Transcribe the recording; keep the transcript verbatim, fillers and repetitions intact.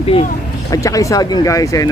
At saka yung saging guys, eh,